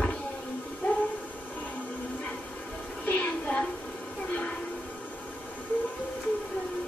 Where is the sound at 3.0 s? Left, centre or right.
Left.